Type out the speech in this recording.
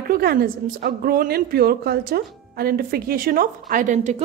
Microorganisms are grown in pure culture, identification of identical.